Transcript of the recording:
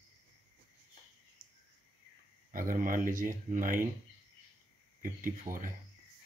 अगर मान लीजिए 954 है।